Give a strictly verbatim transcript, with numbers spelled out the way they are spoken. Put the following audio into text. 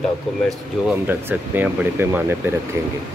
Documents जो हम रख सकते हैं बड़े पैमाने पे रखेंगे।